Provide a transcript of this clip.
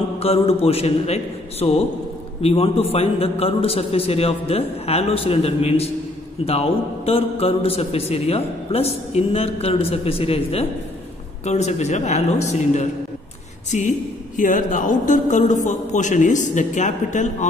Curved portion, right? So we want to find the curved surface area of the hollow cylinder, means the outer curved surface area plus inner curved surface area is the curved surface area of hollow cylinder. See here, the outer curved portion is the capital